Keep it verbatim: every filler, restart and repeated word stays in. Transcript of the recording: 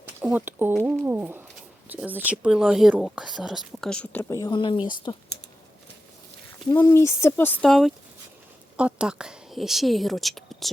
От, о, я зачепила огірок. Зараз покажу, треба його на місто. На місце поставити. Отак. І ще й огірочки.